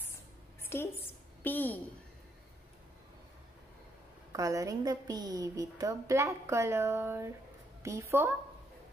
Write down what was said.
Next is P. Coloring the P with the black color. P for?